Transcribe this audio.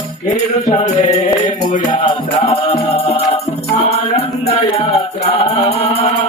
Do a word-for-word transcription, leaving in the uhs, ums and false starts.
యెరూషలేము యాత్ర, ఆనందయాత్ర.